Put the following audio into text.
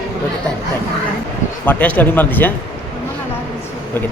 Okay, thank you, thank you. அம்மா, taste எப்படிமா இருந்துச்சு? ரொம்ப நல்லா இருந்துச்சு. ஓகே.